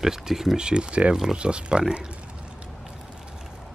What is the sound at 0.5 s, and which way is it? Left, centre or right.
Speech, right.